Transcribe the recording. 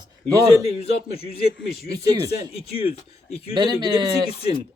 Doğru. 150, 160, 170, 180, 200, 250 Benim, gidebilirse gitsin.